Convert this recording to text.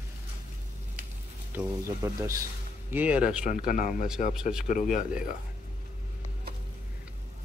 तो ज़बरदस्त ये है रेस्टोरेंट का नाम, वैसे आप सर्च करोगे आ जाएगा।